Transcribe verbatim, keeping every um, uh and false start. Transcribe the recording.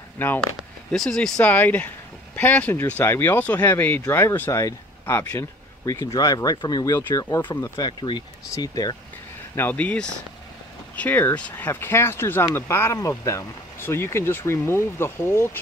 Now, this is a side passenger side. We also have a driver side option where you can drive right from your wheelchair or from the factory seat there. Now, these chairs have casters on the bottom of them, so you can just remove the whole